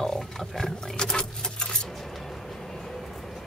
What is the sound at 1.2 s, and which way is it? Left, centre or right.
Keys jangling, left.